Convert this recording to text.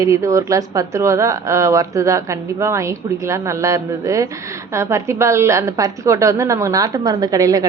தெரியுது. ஒரு கிளாஸ் 10 ரூபா தான், ஒர்த்து தான். கண்டிப்பாக வாங்கி குடிக்கலாம், நல்லா இருந்தது. பருத்திப்பால் அந்த பருத்திக்கொட்டை வந்து நமக்கு நாட்டு மருந்து கடையில்.